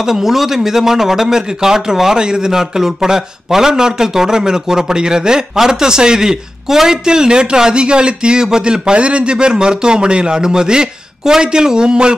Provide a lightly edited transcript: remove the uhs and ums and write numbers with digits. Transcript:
மாதம் முழுவதும் மிதமான வடமேற்கு காற்று வார இறுதி நாட்கள் உட்பட பல நாட்கள் தொடரும் என கூறப்படுகிறது. அடுத்த செய்தி, குவைத்தில் நேற்று அதிகாலை தீ விபத்தில் 15 பேர் மருத்துவமனையில் அனுமதி. குவைத்தில் உம்மல்